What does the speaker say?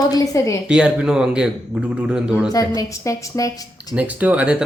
ಹೋಗ್ಲಿ ಸರಿ. TRPನೂ ಹಂಗೆ ಗುಡು ಗುಡು ಗುಡು ಅಂತ ಓಡುತ್ತೆ. Sir, next, next, next. Next ಅದೇ ತರ.